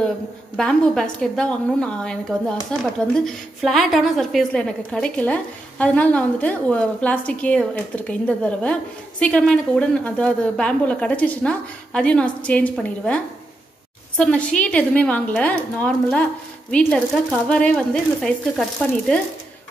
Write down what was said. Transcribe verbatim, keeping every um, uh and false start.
Bamboo basket தான் வாங்கணும்னு நான் எனக்கு வந்து ஆசை. பட் வந்து ஃப்ளாட்டான சர்ஃபேஸில் எனக்கு கிடைக்கல. அதனால நான் வந்துட்டு பிளாஸ்டிக்கே எடுத்திருக்கேன் இந்த தடவை. சீக்கிரமாக எனக்கு உடன் அதாவது பேம்பூவில் கிடச்சிச்சின்னா அதையும் நான் சேஞ்ச் பண்ணிடுவேன். ஸோ நான் ஷீட் எதுவுமே வாங்கலை. நார்மலாக வீட்டில் இருக்க கவரே வந்து இந்த சைஸ்க்கு கட் பண்ணிவிட்டு.